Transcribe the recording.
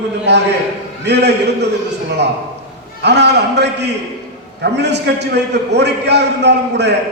கொஞ்சமாக மேலே இருந்தது என்று சொல்லலாம். ஆனால் அன்றைக்கு கம்யூனிஸ்ட் கட்சி வைத்த கோரிக்கையாக இருந்தாலும் கூட.